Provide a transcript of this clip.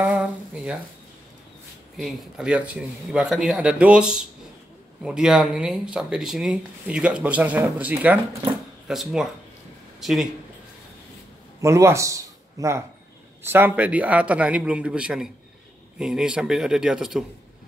Nih ya. Nih kita lihat sini. Bahkan ini ada dos. Kemudian ini sampai di sini. Ini juga barusan saya bersihkan. Ada semua. Sini. Meluas. Nah, sampai di atas. Nah, ini belum dibersihkan nih. Nih, ini sampai ada di atas tuh.